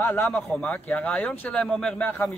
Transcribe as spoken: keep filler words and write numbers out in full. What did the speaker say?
למה חומה? כי הרעיון שלהם אומר מאה וחמישים.